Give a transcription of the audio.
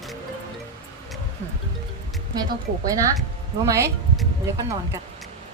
แม่ต้องผูกไว้นะ รู้ไหมเดี๋ยวเขานอนกัน